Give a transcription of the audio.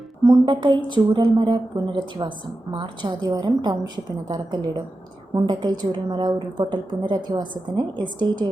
മുണ്ടക്കൈ ചൂരൽമല പുനരധിവാസം മാർച്ച് ആദ്യവാരം ടൗൺഷിപ്പിന് തറക്കല്ലിടും. മുണ്ടക്കൈ ചൂരൽമല ഉരുൾപൊട്ടൽ പുനരധിവാസത്തിന് എസ്റ്റേറ്റ്.